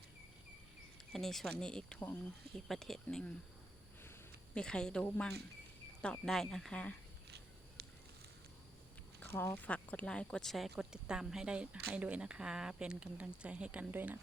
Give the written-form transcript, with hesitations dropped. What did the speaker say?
อันนี้ส่วนนี้อีกทวงอีกประเทศหนึ่ง มีใครรู้มั่ง ตอบได้นะคะ ขอฝากกดไลค์ กดแชร์ กดติดตามให้ด้วยนะคะ เป็นกำลังใจให้กันด้วยนะคะ